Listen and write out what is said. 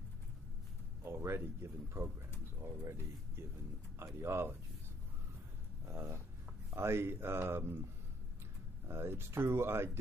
Already given programs, already given ideologies. It's true I